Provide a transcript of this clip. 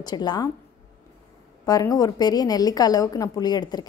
வச்சிடலாம். பாருங்கள், ஒரு பெரிய நெல்லிக்காய் அளவுக்கு நான் புளி எடுத்திருக்கேன்.